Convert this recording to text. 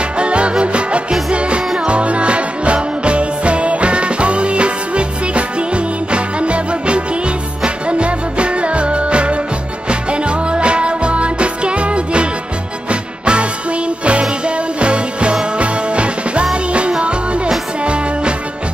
A loving, a kissing all night long. They say I'm only sweet 16. I never been kissed, I never been loved. And all I want is candy, ice cream, teddy bear and lollipop. Riding on the sand.